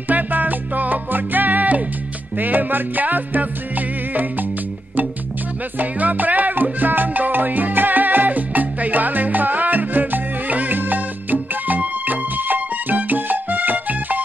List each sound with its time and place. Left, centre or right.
0.1 s music: right
5.8 s music: right